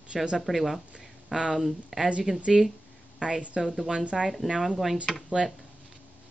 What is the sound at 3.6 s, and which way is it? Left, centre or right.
Speech, centre.